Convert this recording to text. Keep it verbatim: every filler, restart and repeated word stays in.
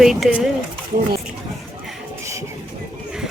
போயிட்டு.